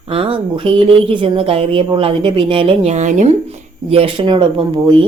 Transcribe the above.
ആ ഗുഹയിലേക്ക് ചെന്ന് കയറിയപ്പോൾ അതിന്റെ പിന്നാലെ ഞാനും ജ്യേഷ്ഠനോടൊപ്പം പോയി.